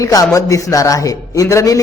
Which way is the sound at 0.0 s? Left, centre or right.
Left.